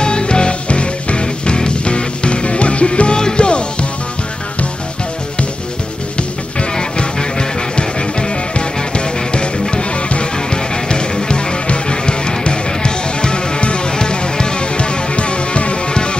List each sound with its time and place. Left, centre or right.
0.0 s music: left
6.8 s music: left